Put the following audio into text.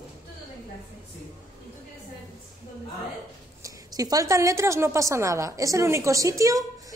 Todos en clase. Sí. ¿Y tú quieres saber dónde está él? Si faltan letras no pasa nada. Es el único sitio.